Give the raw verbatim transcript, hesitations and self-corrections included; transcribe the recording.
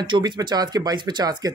चौबीस पचास के, बाईस पचास के।